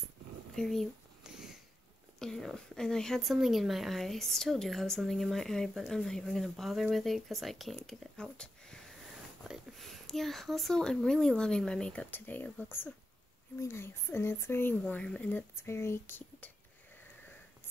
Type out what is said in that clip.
Very, you know, and I had something in my eye. I still do have something in my eye, but I'm not even going to bother with it because I can't get it out. But yeah, also, I'm really loving my makeup today. It looks really nice, and it's very warm, and it's very cute.